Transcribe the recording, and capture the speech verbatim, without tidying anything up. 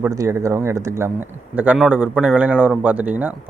படுத்தி எடுக்கிறவங்க எடுத்துக்கலாமுங்க. இந்த கண்ணோட விற்பனை விலை நிலவரம் பார்த்துட்டிங்கன்னா.